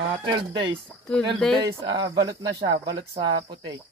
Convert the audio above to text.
12 days. 12 12 days, balot na siya, balot sa puti.